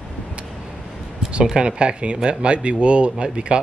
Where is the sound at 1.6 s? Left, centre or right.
Right.